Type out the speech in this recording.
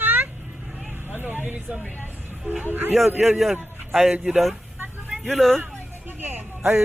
Ano, ginisa mix. Yan, yan, yan. Ayaw nyo doon? Yun oh. Sige. Ay,